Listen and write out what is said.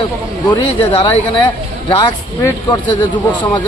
ধরি যে যারা এখানে ড্রাগস স্প্রেড করছে যে যুবক সমাজে।